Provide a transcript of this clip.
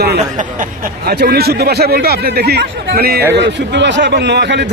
আচ্ছা, উনি শুদ্ধ ভাষায় বলবে, আপনি দেখি মানে শুদ্ধ ভাষা এবং নোয়াখালী।